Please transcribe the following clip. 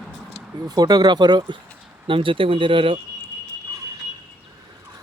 Photographer ನಮ್ಮ ಜೊತೆ ಬಂದಿರೋರು.